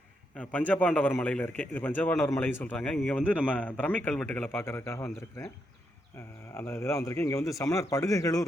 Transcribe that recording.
பஞ்சபாண்டவர் மலையில் இருக்கேன். இது பஞ்சபாண்டவர் மலைன்னு சொல்கிறாங்க. இங்கே வந்து நம்ம பிரமை கல்வெட்டுகளை பார்க்குறதுக்காக வந்திருக்கிறேன். அந்த இதுதான் வந்திருக்கேன். இங்கே வந்து சமணர் படுகைகளும்.